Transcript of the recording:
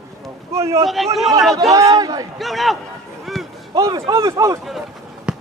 Go on, go now! Go now! Over, over, over!